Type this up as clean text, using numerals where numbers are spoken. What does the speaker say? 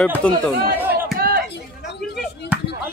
Tonton.